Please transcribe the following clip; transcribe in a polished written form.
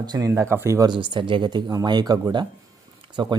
వచ్చింది ఇందాక ఫీవర్ చూస్తే జగతి మయూక కూడా. సో.